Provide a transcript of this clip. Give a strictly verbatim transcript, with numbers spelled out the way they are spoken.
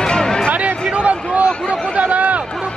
다리에 피로감 줘. 무릎 꽂아라. 무릎.